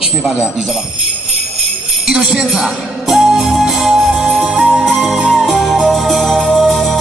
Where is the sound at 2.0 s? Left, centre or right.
Centre.